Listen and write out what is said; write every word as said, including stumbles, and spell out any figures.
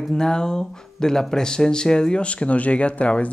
Impregnado de la presencia de Dios que nos llegue a través